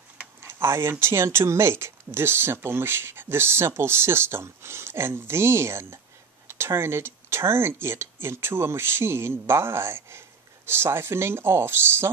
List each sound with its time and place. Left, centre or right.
0.4 s speech: right